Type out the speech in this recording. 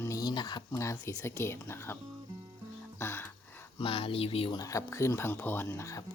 นี้นะครับงานศรีสะเกษนะครับ มารีวิวนะครับขึ้นพังพรนะครับ